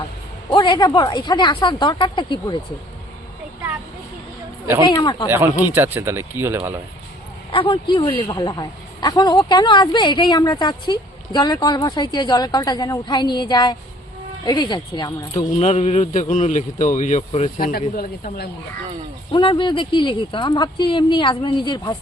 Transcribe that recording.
ওর এটা বড়, এখানে আসার দরকারটা কি পড়েছে? এটাই আমার কথা। এখন কি চাচ্ছেন তাহলে, কি হলে ভালো হয়? এখন কি হলে ভালো হয়? এখন ও কেন আসবে এটাই আমরা চাচ্ছি। জলের কল বসাইছে, জলের কলটা যেন উঠায় নিয়ে যায়, এটাই চাচ্ছি আমরা। তো উনার বিরুদ্ধে কোনো লিখিত অভিযোগ করেছেন কি? ওনার বিরুদ্ধে কি লিখিত? আমি ভাবছি এমনি আসবে নিজের ভাষ।